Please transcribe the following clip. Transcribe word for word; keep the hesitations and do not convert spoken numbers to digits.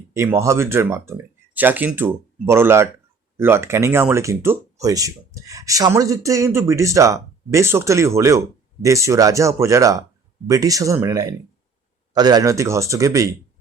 এই মহাবিদ্রোহের মাধ্যমে, যা কিন্তু বড়লাট লর্ড ক্যানিং আমলে কিন্তু হয়েছিল। সামরিক দিক থেকে কিন্তু ব্রিটিশরা বেশ শক্তিশালী হলেও দেশীয় রাজা ও প্রজারা ব্রিটিশ শাসন মেনে নেয়নি। তাদের রাজনৈতিক হস্তক্ষেপেই।